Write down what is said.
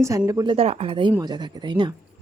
Sunday পড়লে তার আলাদাই মজা থাকে, তাই না?